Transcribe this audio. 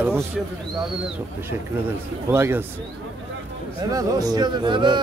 Hoş geldiniz abiler. Çok teşekkür ederiz. Kolay gelsin. Evet, hoş geldin. Evet.